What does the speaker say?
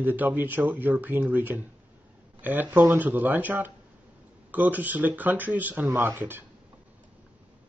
The WHO European region. Add Poland to the line chart. Go to Select Countries and mark it.